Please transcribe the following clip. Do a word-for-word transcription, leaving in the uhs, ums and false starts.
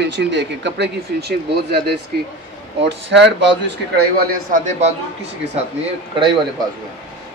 Finishing देखिए, कपड़े की फिनिशिंग बहुत ज़्यादा है इसकी। और साइड बाजू इसके कढ़ाई वाले हैं, सादे बाजू किसी के साथ नहीं है, कढ़ाई वाले बाजू हैं।